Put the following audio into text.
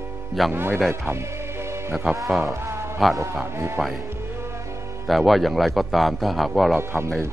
ยังไม่ได้ทำ นะครับก็พลาดโอกาสนี้ไป แต่ว่าอย่างไรก็ตามถ้าหากว่าเราทำใน